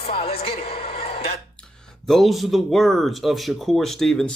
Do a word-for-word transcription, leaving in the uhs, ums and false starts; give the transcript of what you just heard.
Let's get it. That Those are the words of Shakur Stevenson.